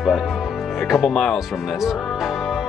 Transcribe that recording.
But a couple miles from this.